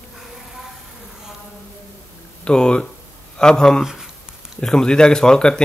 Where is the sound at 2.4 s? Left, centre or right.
Centre.